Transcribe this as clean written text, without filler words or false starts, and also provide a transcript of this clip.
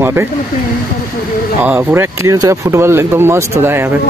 वहाँ पे। और पूरा क्लीन तो फुटबॉल एकदम मस्त होता है यहाँ पे।